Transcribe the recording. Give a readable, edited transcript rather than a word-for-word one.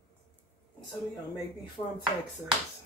Some of y'all may be from Texas.